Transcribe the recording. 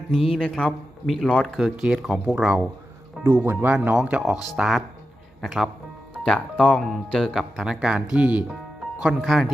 นี้นะครับมิลอสเคอร์เกสของพวกเราดูเหมือนว่าน้องจะออกสตาร์ทนะครับ จะต้องเจอกับสถานการณ์ที่ค่อนข้าง